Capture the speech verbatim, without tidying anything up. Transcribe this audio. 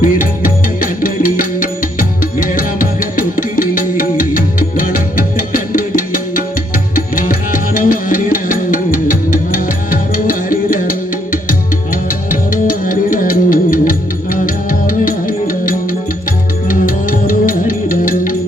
பிறந்திட்ட கண்மணியே, ஏழாமக தொட்டிலே வளர்ந்திட்ட கண்மணியே, ஆராரோ ஆரிரரோ, ஆராரோ ஆரிரரோ, ஆராரோ ஆரிரரோ, ஆராரோ ஆரிரரோ, ஆராரோ ஆரிரரோ.